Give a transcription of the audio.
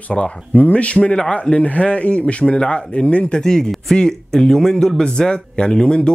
بصراحة مش من العقل نهائي، مش من العقل ان انت تيجي في اليومين دول بالذات، يعني اليومين دول.